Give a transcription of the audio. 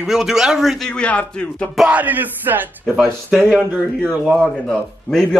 We will do everything we have to to body this set. If I stay under here long enough, maybe